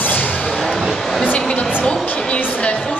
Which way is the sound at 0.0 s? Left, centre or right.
Left.